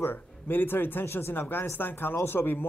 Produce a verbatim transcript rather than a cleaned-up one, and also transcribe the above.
Military tensions in Afghanistan can also be more.